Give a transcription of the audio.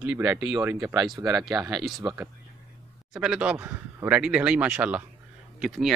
Variety और इनके price वगैरह क्या है इस वक्त। सबसे पहले तो आप वैरायटी देख लें, माशाल्लाह कितनी।